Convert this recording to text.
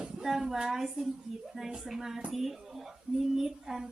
ตั้งไว้ซึ่งจิตในสมาธิ นิมิตอัน